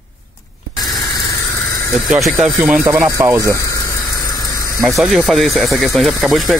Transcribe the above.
Eu achei que tava filmando, tava na pausa. Mas só de eu fazer essa questão já acabou de pegar.